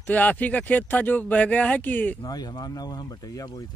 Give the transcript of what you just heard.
तो आप ही का खेत था जो बह गया है कि? नहीं, हमारा ना हुआ, हम बटैया बोई थे।